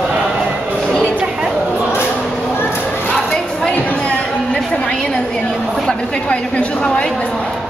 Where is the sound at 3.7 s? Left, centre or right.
Left.